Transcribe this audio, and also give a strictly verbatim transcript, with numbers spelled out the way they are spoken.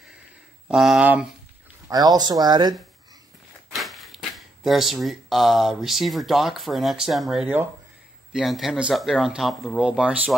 Um, I also added, there's a re, uh, receiver dock for an X M radio. The antenna's up there on top of the roll bar, so